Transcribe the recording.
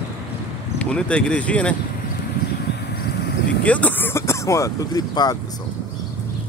Bonita a igrejinha, né? Pequeno. Olha, tô gripado, pessoal.